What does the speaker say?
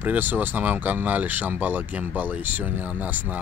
Приветствую вас на моем канале Шамбала Гембала. И сегодня у нас на